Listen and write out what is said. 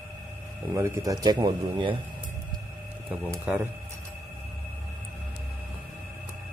Dan mari kita cek modulnya. Kita bongkar.